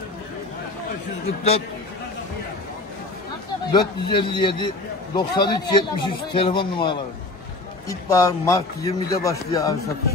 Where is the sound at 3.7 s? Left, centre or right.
Centre.